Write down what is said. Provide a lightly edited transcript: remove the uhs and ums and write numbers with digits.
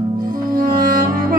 (no speech)